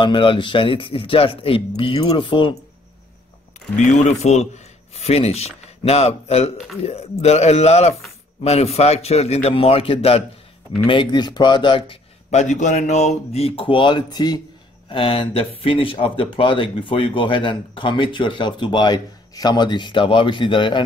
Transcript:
Metallic shine. It's just a beautiful, beautiful finish. Now, there are a lot of manufacturers in the market that make this product, but you're gonna know the quality and the finish of the product before you go ahead and commit yourself to buy some of this stuff. Obviously, there are,